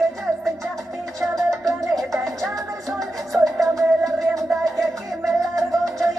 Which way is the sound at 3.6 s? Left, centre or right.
Right.